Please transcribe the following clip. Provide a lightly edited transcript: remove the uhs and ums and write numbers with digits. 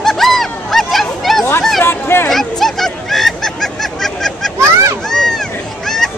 Watch that pen.